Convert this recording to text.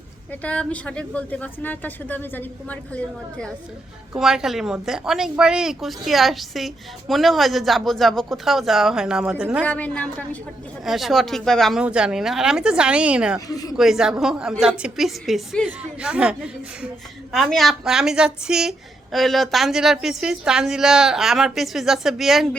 এটা আমি সঠিক বলতে পারছি না, এটা শুধু আমি জানি কুমারখালীর মধ্যে আছে। কুমারখালীর মধ্যে। অনেকবারই কুষ্টিয়া আসছি, মনে হয় যে যাব যাব, কোথাও যাওয়া হয় না আমাদের। না, গ্রামের নামটা আমি সঠিকভাবে আমিও জানি না, আর আমি তো জানিই না কই যাব। আমি যাচ্ছি পিস পিস। আমি যাচ্ছি হইলো তানজিলার পিস পিস, তানজিলা আমার পিস পিস যাচ্ছে বিয়ান।